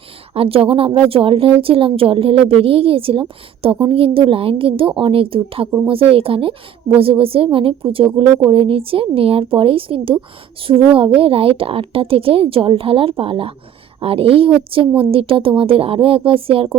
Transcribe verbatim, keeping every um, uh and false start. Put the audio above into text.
আর যখন আমরা জল ঢালছিলাম, জল ঢেলে বেরিয়ে গিয়েছিলাম, তখন কিন্তু লাইন কিন্তু অনেক দূর। ঠাকুরমশাই এখানে বসে বসে মানে পুজোগুলো করে নিচ্ছে, নেয়ার পরেই কিন্তু শুরু হবে রাইট আটটা থেকে জল ঢালার পালা। আর এই হচ্ছে মন্দিরটা, তোমাদের আরও একবার শেয়ার।